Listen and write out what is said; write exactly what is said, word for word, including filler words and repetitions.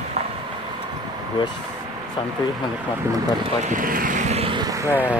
Gue santuy menikmati mentari pagi. Keren.